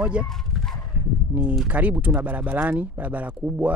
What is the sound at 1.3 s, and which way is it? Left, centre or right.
Speech, right.